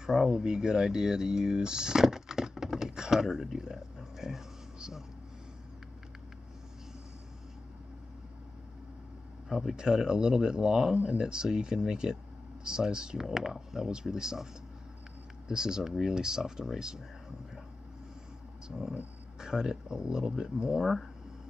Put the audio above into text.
Probably be a good idea to use a cutter to do that. Okay, so probably cut it a little bit long, and that so you can make it the size you want. Oh wow, that was really soft. This is a really soft eraser. Okay, so I want to cut it a little bit more.